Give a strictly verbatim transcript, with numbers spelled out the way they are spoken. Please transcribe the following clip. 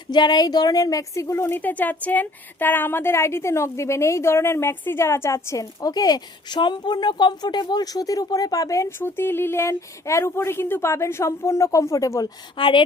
যারা এই ধরনের ম্যাক্সিগুলো নিতে চাচ্ছেন, তারা আমাদের আইডিতে নক দিবেন। এই ধরনের ম্যাক্সি যারা চাচ্ছেন, ওকে, সম্পূর্ণ কমফোর্টেবল সুতির উপরে পাবেন, সুতি লিলেন এর উপরে কিন্তু পাবেন, সম্পূর্ণ কমফোর্টেবল। আর।